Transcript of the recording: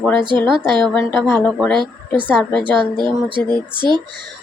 পড়েছিল, তাই ওভেনটা ভালো করে একটু সার্ফের জল দিয়ে মুছে দিচ্ছি।